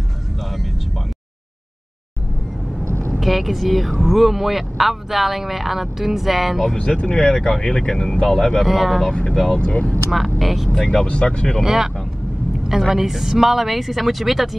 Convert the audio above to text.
Daar een beetje bang. Kijk eens hier hoe een mooie afdaling wij aan het doen zijn. Want we zitten nu eigenlijk al redelijk in een dal, hè. We hebben al wat afgedaald hoor. Maar echt. Ik denk dat we straks weer omhoog gaan. En van die smalle wegjes. En moet je weten dat die